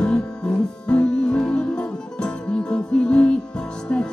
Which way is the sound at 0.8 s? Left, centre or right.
Centre.